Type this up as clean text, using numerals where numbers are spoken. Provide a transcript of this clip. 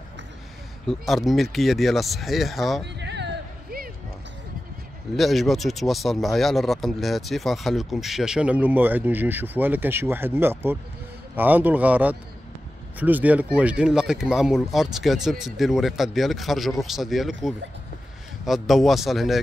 الأرض الملكية ديالها صحيحه. اللي عجباتو يتواصل معايا على الرقم ديال الهاتف، غنخلي لكم الشاشة، نعملوا موعد ونجيو نشوفوها. الا كان شي واحد معقول عنده الغرض، فلوس ديالك واجدين، لاقيك مع مول الأرض، تكاتب، تدي الوريقات ديالك، خرج الرخصة ديالك وبيع. هاد الضو واصل هنا.